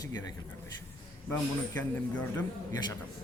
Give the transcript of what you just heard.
Gerekir kardeşim. Ben bunu kendim gördüm, yaşadım.